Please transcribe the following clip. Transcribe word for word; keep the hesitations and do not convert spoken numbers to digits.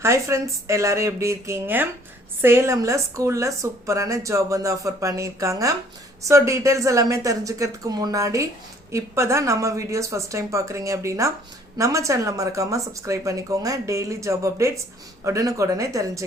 Hi friends, எல்லாரும் எப்படி இருக்கீங்க? சேலமில் ஸ்கூலில் சூப்பரான ஜாப் வந்து ஆஃபர் பண்ணியிருக்காங்க. ஸோ டீட்டெயில்ஸ் எல்லாமே தெரிஞ்சுக்கிறதுக்கு முன்னாடி, இப்போ தான் நம்ம videos first time பார்க்குறீங்க அப்படின்னா நம்ம சேனலை மறக்காமல் சப்ஸ்கிரைப் பண்ணிக்கோங்க. Daily job updates உடனுக்குடனே தெரிஞ்சு.